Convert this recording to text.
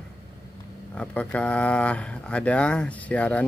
Apakah ada siaran?